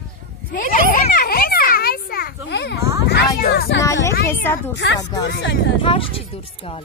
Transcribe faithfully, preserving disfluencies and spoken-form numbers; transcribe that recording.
Հենա, հենա, հենա, հեսա։ Այո, նայեք, հեսա դուրս է գալու։ Թարս չի դուրս գալու։